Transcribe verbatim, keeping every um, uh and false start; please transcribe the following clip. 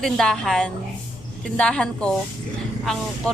Tindahan, tindahan ko, ang.